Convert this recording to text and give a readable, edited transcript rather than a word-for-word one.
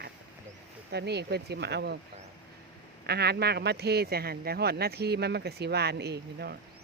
ตอนนี้เพิ่นสิมาเอา อาหารมาก็มาเทใส่หั่นแต่ฮอดนาทีมันก็สิหวานเองพี่น้อง